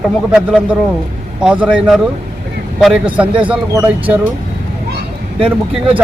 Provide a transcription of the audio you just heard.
ప్రముఖ పెద్దలందరూ హాజరైనారు. వారి యొక్క సందేశాలు కూడా ఇచ్చారు. నేను ముఖ్యంగా